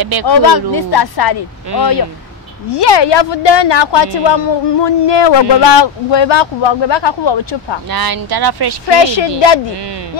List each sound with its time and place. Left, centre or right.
0.0 s speech: right
0.3 s speech: left
2.7 s a woman's voice: left
7.9 s speech: right
8.8 s a woman's voice: left